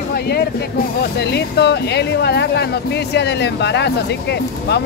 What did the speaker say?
Dijo ayer que con Joselito él iba a dar la noticia del embarazo, así que vamos.